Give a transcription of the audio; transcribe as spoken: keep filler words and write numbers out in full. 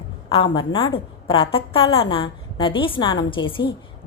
ఆ మర్నాడు ప్రాతకాలాన నదీ స్నానం చేసి.